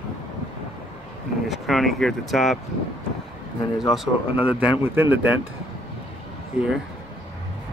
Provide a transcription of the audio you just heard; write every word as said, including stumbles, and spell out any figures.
And there's crowning here at the top. And then there's also another dent within the dent here.